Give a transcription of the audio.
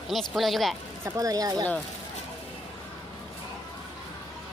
Ini 10 juga. 10 riyal, ya. 10.